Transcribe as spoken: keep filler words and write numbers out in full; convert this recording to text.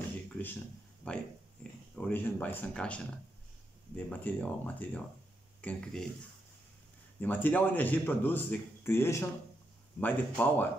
Energy Krishna by uh, origin by Sankarsana, the material material can create. The material energy produces the creation by the power.